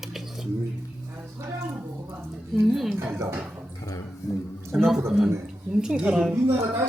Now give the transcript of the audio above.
달다. 달아요. 생각보다 다네. 엄청 달아요.